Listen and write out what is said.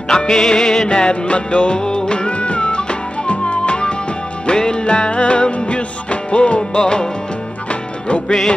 Knocking at my door. Well, I'm just a poor boy, groping.